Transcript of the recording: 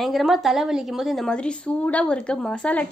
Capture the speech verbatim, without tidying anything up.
பயங்கரமாக தலைவலிக்கும் போது இந்த மாதிரி சூடாக ஒரு கப் மசாலா.